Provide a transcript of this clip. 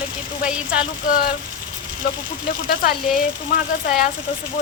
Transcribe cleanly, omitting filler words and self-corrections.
की तू बाई चालू कर, लोक कुठले कुठं चालले, तू मागच आहे, असं तसं.